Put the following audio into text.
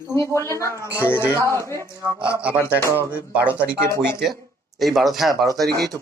তুমি বললে না খেয়ে দিয়ে আবার দেখা হবে 12 তারিখে পুরীতে। এই 12, হ্যাঁ 12 তারিখেই তো।